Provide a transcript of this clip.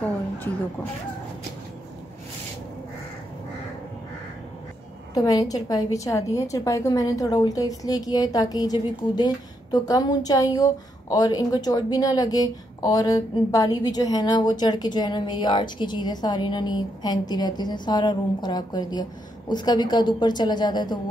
और इन चीज़ों को। तो मैंने चारपाई बिछा दी है। चारपाई को मैंने थोड़ा उल्टा इसलिए किया है ताकि जब ये कूदें तो कम ऊंचाई हो और इनको चोट भी ना लगे, और बाली भी जो है ना वो चढ़ के जो है ना मेरी आर्ट्स की चीज़ें सारी ना नहीं फेंकती रहती है, सारा रूम ख़राब कर दिया। उसका भी कद ऊपर चला जाता है तो वो।